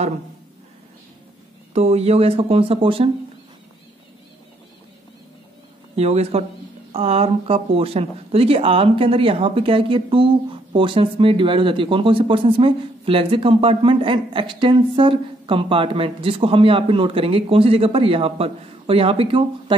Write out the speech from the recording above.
Arm. तो ये हो गया इसका कौन सा पोर्शन, ये हो गया इसका आर्म का पोर्शन। तो देखिए आर्म के अंदर यहाँ पे क्या है कि ये टू पोर्शंस में डिवाइड हो जाती है। कौन कौन से पोर्शंस में, flexor compartment and extensor compartment, जिसको हम यहाँ पे नोट करेंगे कौन सी जगह पर, यहाँ पर। और यहाँ पे क्यों, ताकि